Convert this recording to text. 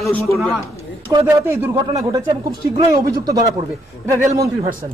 করে দেওয়াতে এই দুর্ঘটনা ঘটেছে এবং খুব শীঘ্রই অভিযুক্ত ধরা পড়বে, এটা রেলমন্ত্রীর ভার্সন।